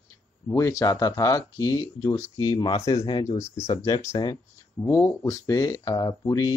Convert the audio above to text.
वो ये चाहता था कि जो उसकी मासेज हैं, जो उसके सब्जेक्ट्स हैं, वो उस पर पूरी।